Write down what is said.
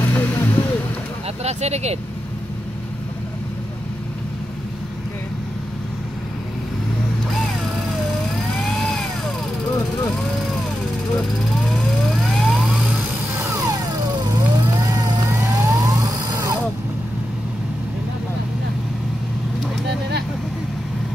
Atas sedikit. Terus, terus. Terus.